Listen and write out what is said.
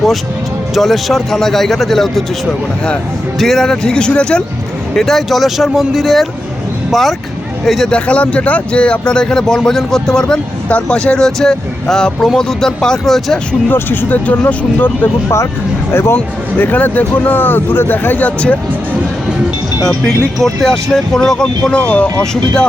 Post Jaleshwar, থানা গাইঘাটা, জেলা উত্তর 24 পরগনা। হ্যাঁ, ঠিকানাটা ঠিকই শুনেছেন, এটাই জলেশ্বর মন্দিরের পার্ক। এই যে দেখালাম যেটা, যে আপনারা এখানে বনভোজন করতে পারবেন। তার পাশেই রয়েছে প্রমোদ উদ্যান পার্ক রয়েছে, সুন্দর শিশুদের জন্য সুন্দর দেখুন পার্ক। এবং এখানে দেখুন দূরে দেখাই যাচ্ছে, পিকনিক করতে আসলে কোনো রকম কোনো অসুবিধা।